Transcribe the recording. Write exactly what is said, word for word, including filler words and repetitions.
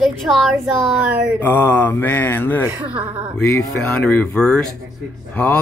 The Charizard. Oh man, look. We found a reverse.